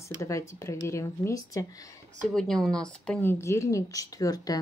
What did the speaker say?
Давайте проверим вместе. Сегодня у нас понедельник, 4